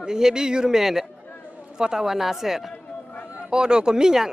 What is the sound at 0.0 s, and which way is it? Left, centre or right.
Speech, centre.